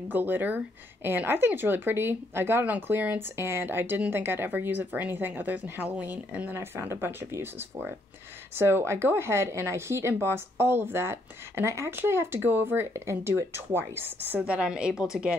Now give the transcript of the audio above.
Glitter, and I think it's really pretty. I got it on clearance, and I didn't think I'd ever use it for anything other than Halloween, and then I found a bunch of uses for it. So I go ahead and I heat emboss all of that, and I actually have to go over it and do it twice so that I'm able to get